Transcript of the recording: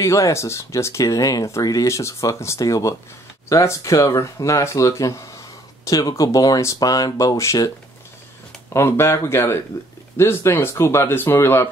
Glasses. Just kidding, it ain't in 3D, it's just a fucking steelbook. So that's the cover. Nice looking. Typical boring spine bullshit. On the back we got it. This thing that's cool about this movie, a lot of